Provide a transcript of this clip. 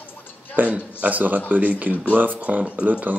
Peinent à se rappeler qu'ils doivent prendre le temps.